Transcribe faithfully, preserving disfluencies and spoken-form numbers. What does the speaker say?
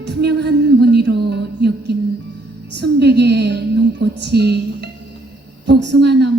투명한 무늬로 엮인 순백의 눈꽃이 복숭아나무.